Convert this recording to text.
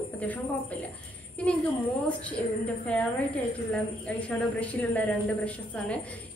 അത്യാവശ്യം കുഴപ്പമില്ല. പിന്നെ എനിക്ക് മോസ്റ്റ് എന്റെ ഫേവറേറ്റ് ആയിട്ടുള്ള ഐ ഷാഡോ ബ്രഷിലുള്ള രണ്ട് ബ്രഷസാണ്.